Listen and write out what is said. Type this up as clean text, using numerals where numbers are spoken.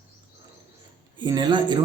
ఈ నెల.